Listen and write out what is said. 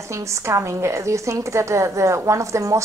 Things coming. Do you think that one of the most